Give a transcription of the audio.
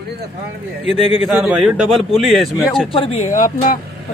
ये देखिए किसान भाई, डबल पुली है इसमें। ऊपर भी है अपना।